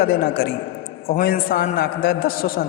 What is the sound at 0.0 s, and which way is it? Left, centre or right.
A man's voice, left.